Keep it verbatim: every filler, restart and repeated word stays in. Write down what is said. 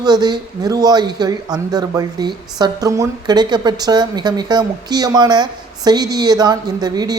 இருபது நிர்வாகிகள் அந்தர்பல்டி. சற்று முன் கிடைக்கப்பெற்ற மிக மிக முக்கியமான செய்தியே தான் இந்த வீடியோ.